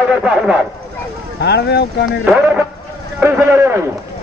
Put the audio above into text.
पहलवान। से लड़े भाई।